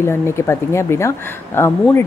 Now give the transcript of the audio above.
இன்றைக்கி பார்த்தீங்க அப்படின்னா 3.